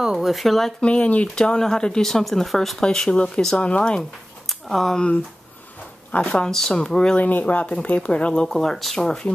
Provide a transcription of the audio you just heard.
Oh, if you're like me and you don't know how to do something, the first place you look is online. I found some really neat wrapping paper at a local art store a few